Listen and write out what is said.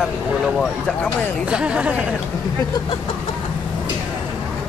Alamak, Izzat Kamil, Izzat Kamil.